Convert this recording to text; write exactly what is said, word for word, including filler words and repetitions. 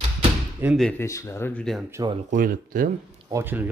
M D F eshiklari juda ham chiroyli qo'yilibdi. Ochilib.